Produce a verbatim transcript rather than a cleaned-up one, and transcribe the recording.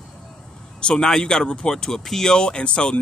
So now you gotta report to a P O, and so